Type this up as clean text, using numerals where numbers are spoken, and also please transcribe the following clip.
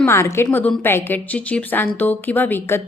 मार्केटमधून पॅकेटची चिप्स आणतो किंवा विकत.